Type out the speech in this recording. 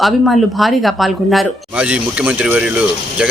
అభిమానులు భారీగా పాల్గొన్నారు. మాజీ ముఖ్యమంత్రి వర్యులు.